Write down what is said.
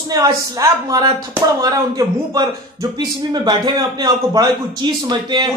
उसने आज स्लैप मारा, थप्पड़ मारा उनके मुंह पर, जो पीसीबी में बैठे हुए अपने आप को बड़ा कोई चीज समझते हैं।